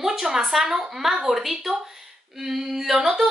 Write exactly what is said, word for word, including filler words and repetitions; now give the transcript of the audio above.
Mucho más sano, más gordito, mmm, lo noto.